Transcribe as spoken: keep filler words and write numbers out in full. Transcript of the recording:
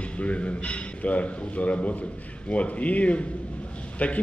Блин, это круто работает. Вот, и таким